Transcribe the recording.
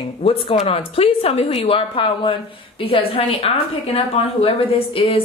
What's going on? Please tell me who you are, pile one, because honey, I'm picking up on whoever this is.